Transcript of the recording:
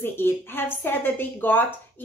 It have said that they got